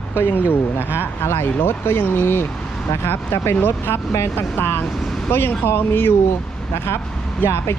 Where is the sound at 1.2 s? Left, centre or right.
Left.